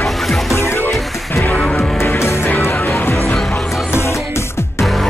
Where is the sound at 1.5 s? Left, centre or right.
Centre.